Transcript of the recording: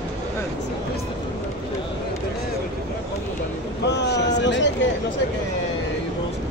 Anzi, questo tenere perché fra quando Ma lo sai che io conosco.